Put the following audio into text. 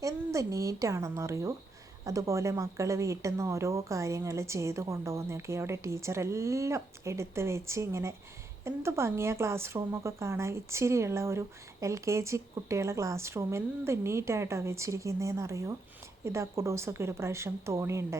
എന്ത് നീറ്റാണെന്നറിയോ. അതുപോലെ മക്കൾ വീട്ടിൽ നിന്ന് ഓരോ കാര്യങ്ങൾ ചെയ്ത് കൊണ്ടുപോകുന്നതൊക്കെ അവിടെ ടീച്ചറെല്ലാം എടുത്ത് വെച്ച് ഇങ്ങനെ എന്ത് ഭംഗിയാണ് ക്ലാസ് റൂമൊക്കെ കാണാൻ. ഇച്ചിരിയുള്ള ഒരു LKG കുട്ടികളെ ക്ലാസ് റൂം എന്ത് നീറ്റായിട്ടാണ് വെച്ചിരിക്കുന്നതെന്നറിയോ. ഇത് അക്കുഡൂസൊക്കെ ഒരു പ്രാവശ്യം തോണിയുണ്ട്.